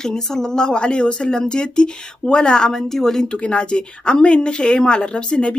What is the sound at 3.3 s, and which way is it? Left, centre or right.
Speech, left.